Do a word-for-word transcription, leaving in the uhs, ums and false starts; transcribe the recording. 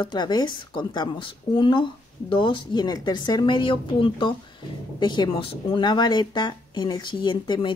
Otra vez contamos uno, dos y en el tercer medio punto tejemos una vareta, en el siguiente medio.